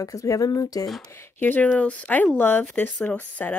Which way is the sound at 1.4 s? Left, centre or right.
Left.